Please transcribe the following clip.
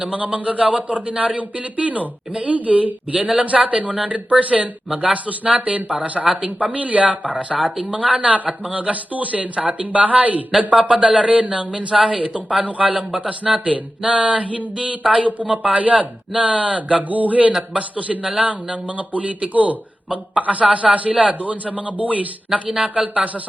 Ng mga manggagawa at ordinaryong Pilipino. E maigi, bigay na lang sa atin 100%, magastos natin para sa ating pamilya, para sa ating mga anak at mga gastusin sa ating bahay. Nagpapadala rin ng mensahe itong panukalang batas natin na hindi tayo pumapayag na gaguhin at bastusin na lang ng mga politiko. Magpakasasa sila doon sa mga buwis na kinakaltas sa